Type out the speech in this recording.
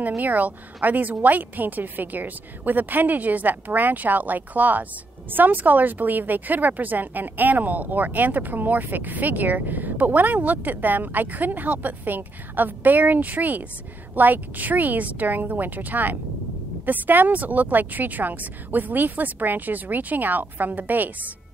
In the mural are these white painted figures with appendages that branch out like claws. Some scholars believe they could represent an animal or anthropomorphic figure, but when I looked at them, I couldn't help but think of barren trees, like trees during the winter time. The stems look like tree trunks with leafless branches reaching out from the base.